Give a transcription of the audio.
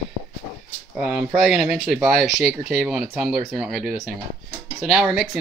I'm probably going to eventually buy a shaker table and a tumbler, so we're not going to do this anymore. So now we're mixing.